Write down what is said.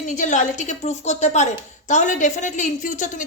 নিজের লয়ালিটিকে প্রুভ করতে পারে, তাহলে definitely in future তুমি।